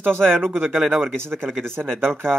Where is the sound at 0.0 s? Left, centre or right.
Right.